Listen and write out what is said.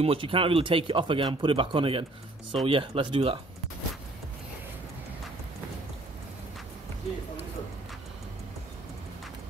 Much. You can't really take it off again and put it back on again. So yeah, let's do that.